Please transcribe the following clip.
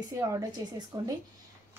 Order చేసేసుకోండి.